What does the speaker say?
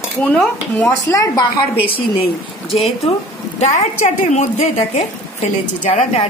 কোনো মশলার বাহার বেশি নেই, যেহেতু ডায়েট চার্টের মধ্যে এটাকে ফেলেছি। যারা ডায়েট